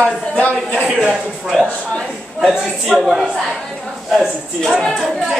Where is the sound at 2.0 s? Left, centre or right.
Centre.